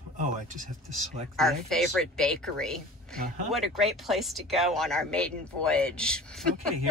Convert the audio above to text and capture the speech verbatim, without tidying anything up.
Oh, I just have to select the Our address. Favorite bakery. Uh-huh. What a great place to go on our maiden voyage. Okay, here.